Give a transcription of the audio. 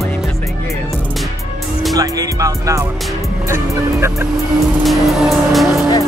He messed that gas up. Like 80 miles an hour.